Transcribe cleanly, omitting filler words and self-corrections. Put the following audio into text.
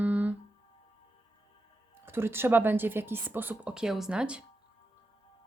który trzeba będzie w jakiś sposób okiełznać.